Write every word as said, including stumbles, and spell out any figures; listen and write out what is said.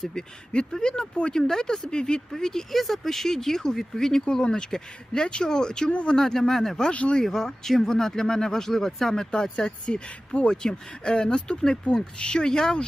Собі. Відповідно, потім дайте собі відповіді і запишіть їх у відповідні колоночки. Для чого, чому вона для мене важлива, чим вона для мене важлива, ця мета, ця ціль. Потім е, наступний пункт, що я вже